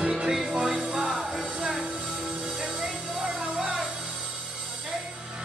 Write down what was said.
3.5. The Award. Okay?